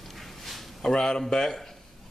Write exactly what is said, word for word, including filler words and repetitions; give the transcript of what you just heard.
All right, I'm back.